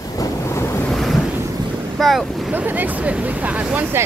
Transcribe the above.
Bro, look at this we found. One sec.